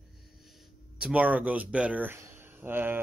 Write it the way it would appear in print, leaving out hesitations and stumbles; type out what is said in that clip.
Tomorrow goes better.